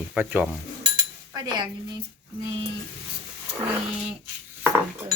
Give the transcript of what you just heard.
ป้าจอม ปลาแดกอยู่ใน